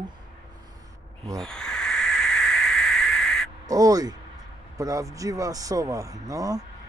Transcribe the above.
Oj, prawdziwa sowa, no.